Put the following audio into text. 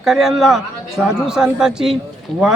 वारकऱ्यांना साधू संतांची.